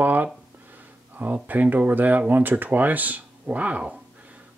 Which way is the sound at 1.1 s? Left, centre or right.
Right.